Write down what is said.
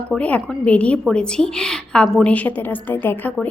করে এখন বেরিয়ে পড়েছি বোনের সাথে রাস্তায় দেখা করে।